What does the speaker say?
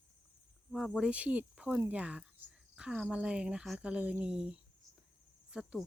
ว่าบ่ได้ฉีดพ่นยา ฆ่าแมลงนะคะ ก็เลยมี ศัตรู